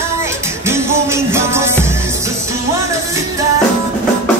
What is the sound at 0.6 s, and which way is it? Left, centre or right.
Music, centre.